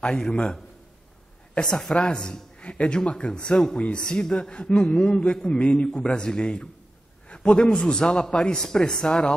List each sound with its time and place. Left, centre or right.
0.0 s a man's voice: centre
1.7 s a man's voice: centre
4.7 s a man's voice: centre
5.2 s a man's voice: left